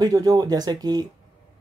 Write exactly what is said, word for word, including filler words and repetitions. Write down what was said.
जो जो जैसे कि।